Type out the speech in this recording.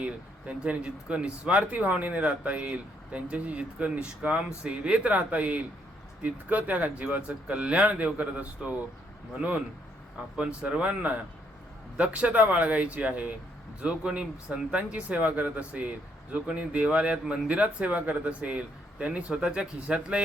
त्यांच्याने जितकं निस्वार्थी भावनेने राहता येईल, त्यांच्याशी जितकं निष्काम सेवेत राहता येईल, तितकं त्या जीवाचं कल्याण देव करत असतो. म्हणून आपण सर्वांना दक्षता बाळगायची आहे. जो कोणी संतांची सेवा करत असेल, जो कोणी देवालयात मंदिरात सेवा करत असेल, त्यांनी स्वतःच्या खिशातलं.